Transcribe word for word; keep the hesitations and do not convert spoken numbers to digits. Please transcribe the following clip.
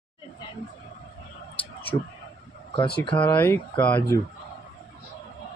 चुप। का सिखा रहा है? काजू।